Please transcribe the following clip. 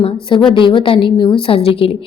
सर्व देवतांनी मिळून साजरी केली.